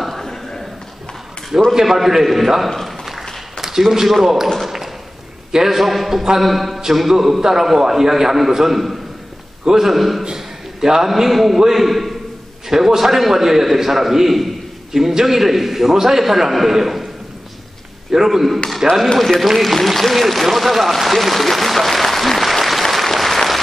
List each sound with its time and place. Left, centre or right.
0.0 s a sound: centre
1.7 s a man's voice: centre
4.2 s a man's voice: centre
5.5 s a man's voice: centre
10.3 s a sound: centre
11.1 s a man's voice: centre
12.6 s a man's voice: centre
18.1 s a man's voice: centre
19.6 s applause: centre